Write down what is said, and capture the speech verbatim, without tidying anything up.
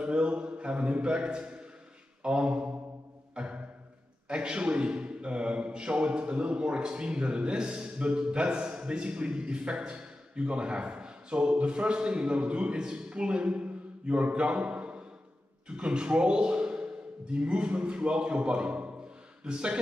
Will have an impact on, I actually um, show it a little more extreme than it is, but that's basically the effect you're gonna have. So the first thing you're gonna do is pull in your gun to control the movement throughout your body. The second